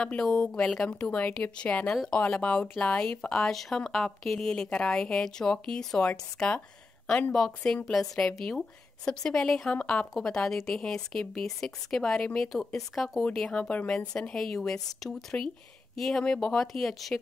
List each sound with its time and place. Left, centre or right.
0.1 s a woman's voice: centre